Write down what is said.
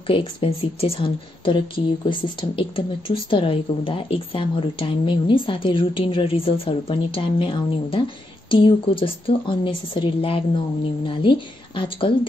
Expensive चाहिँ छन्। तर केयुको सिस्टम एकदमै चुस्त रहेको हुँदा एक्जामहरू टाइममै हुने, साथै रुटिन र रिजल्ट्सहरू पनि टाइममै आउने हुँदा टियुको जस्तो अन्नेसेसरी ल्याग नहुने हुनाले आजकल।